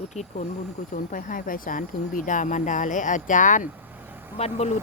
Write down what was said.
อุทิศผลบุญกุศลไปให้ไพศาลถึงบิดามารดาและอาจารย์ บรรพบุรุษ